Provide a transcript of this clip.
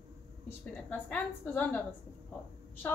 Ich bin etwas ganz Besonderes, ruft Paul. Schau.